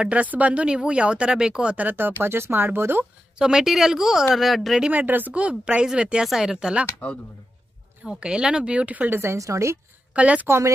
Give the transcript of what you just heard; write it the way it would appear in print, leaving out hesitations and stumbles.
Dress ಬಂದು ನೀವು ಯಾವ ಥರ ಬೇಕೋ ಆ ಥರ ಪರ್ಚೇಸ್ ಮಾಡ್ಬೋದು. ಸೊ ಮೆಟೀರಿಯಲ್ಗೂ ರೆಡಿಮೇಡ್ ಡ್ರೆಸ್ಗೂ ಪ್ರೈಸ್ ವ್ಯತ್ಯಾಸ ಇರುತ್ತಲ್ಲ? ಹೌದು ಮೇಡಮ್. ಓಕೆ, ಎಲ್ಲಾನು ಬ್ಯೂಟಿಫುಲ್ ಡಿಸೈನ್ಸ್ ನೋಡಿ, ಕಲರ್ಸ್.